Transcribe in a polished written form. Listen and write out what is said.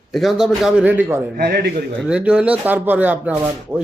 এখানে তো আপনি গাভি রেডি করেন। হ্যাঁ, রেডি করি ভাই। রেডি হলে তারপরে আপনি আবার ওই।